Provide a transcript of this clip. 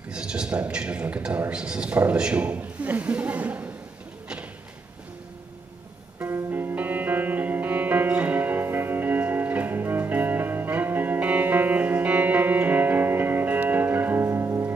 This is just them tuning their guitars. This is part of the show.